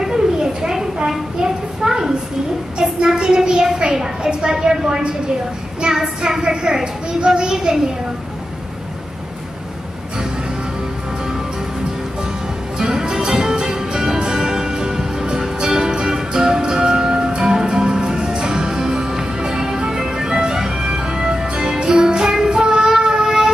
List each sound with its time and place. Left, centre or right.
0.0 s a sound: centre
4.6 s a woman's voice: centre
12.7 s music: centre